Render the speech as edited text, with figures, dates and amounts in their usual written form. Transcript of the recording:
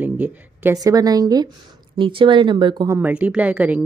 लेंगे। कैसे बनाएंगे? नीचे वाले नंबर को हम मल्टीप्लाई करेंगे।